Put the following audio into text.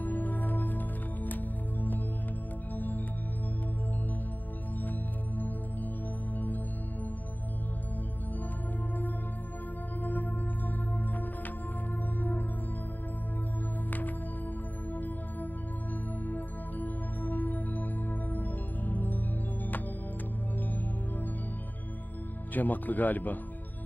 Cem haklı galiba.